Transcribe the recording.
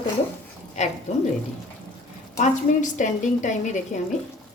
হলো একদম ready. 5 minute standing টাইমে রেখে আমি।